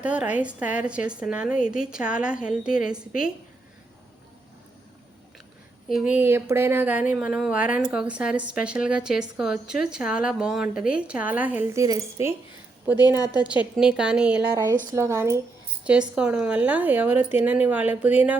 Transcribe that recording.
Rice తయారు చేస్తున్నాను. ఇది చాలా హెల్తీ రెసిపీ. ఇవి ఎప్పుడైనా కానీ మనం వారానికి ఒకసారి స్పెషల్గా చేసుకోవచ్చు. చాలా బాగుంటుంది, చాలా హెల్తీ రెసిపీ. పుదీనాతో చట్నీ కానీ ఇలా రైస్లో కానీ చేసుకోవడం వల్ల ఎవరు తినని వాళ్ళు పుదీనా.